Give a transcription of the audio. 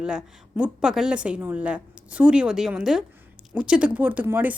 முற்பகலில் செய்யணும் இல்லை, சூரிய உதயம் வந்து உச்சத்துக்கு போகிறதுக்கு முன்னாடி.